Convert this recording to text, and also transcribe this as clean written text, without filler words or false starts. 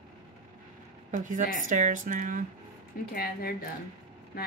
Oh, he's upstairs now. Okay, they're done.